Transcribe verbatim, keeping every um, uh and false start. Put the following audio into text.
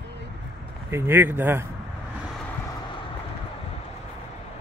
I njih da.